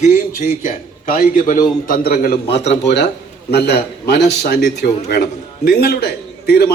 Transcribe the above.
Game ജയിക്കാൻ കായിക ബലവും തന്ത്രങ്ങളും മാത്രം പോരാ, നല്ല മനസ്സാന്നിധ്യവും വേണമെന്ന്. നിങ്ങളുടെ തീരുമാനം.